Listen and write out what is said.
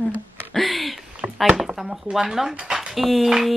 Aquí estamos jugando. Y